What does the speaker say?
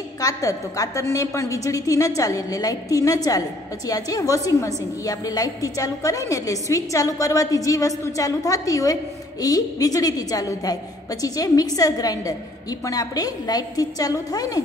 કાતર, તો કાતરને પણ વીજળીથી ન ચાલે, એટલે લાઇટથી ન ચાલે. પછી આ છે વોશિંગ મશીન, એ આપણે લાઇટથી ચાલુ કરાય ને, એટલે સ્વિચ ચાલુ કરવાથી જે વસ્તુ ચાલુ થતી હોય એ વીજળીથી ચાલુ થાય. પછી છે મિક્સર ગ્રાઇન્ડર, એ પણ આપણે લાઇટથી જ ચાલુ થાય ને.